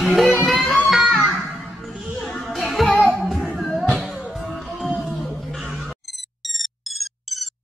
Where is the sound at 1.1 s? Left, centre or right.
Right.